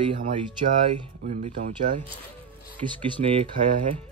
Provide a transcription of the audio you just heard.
हमारी चाय, अभी मैं पीता हूँ चाय। किस किस ने ये खाया है?